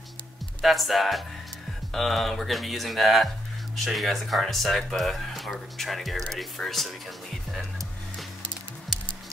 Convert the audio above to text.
That's that. We're gonna be using that. I'll show you guys the car in a sec, but we're trying to get ready first so we can leave in.